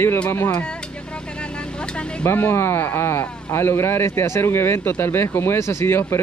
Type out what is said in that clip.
Vamos a lograr hacer un evento tal vez como ese, si Dios permite.